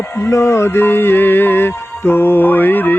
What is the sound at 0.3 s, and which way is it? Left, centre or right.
Music, left.